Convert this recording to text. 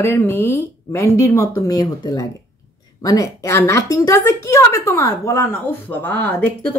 ঘরের মেয়েই ম্যান্ডির মতো মেয়ে হতে লাগে। মানে আর নাতিনটা যে কি হবে তোমার বলা না, উফ বাবা, দেখতে তো।